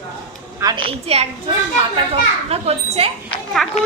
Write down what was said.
আর এই যে একজন মাথা যন্ত্রণা করছে কাকু।